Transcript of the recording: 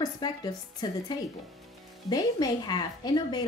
Perspectives to the table. They may have innovative